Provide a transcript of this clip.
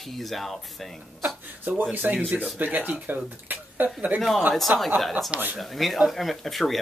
Tease out things. So what you're saying is it's spaghetti code? No, it's not like that. It's not like that. I mean, I'm sure we